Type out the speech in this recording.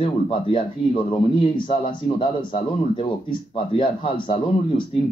Patriarhiilor României, Sala Sinodală, Salonul Teoctist Patriarhal, Salonul Justin.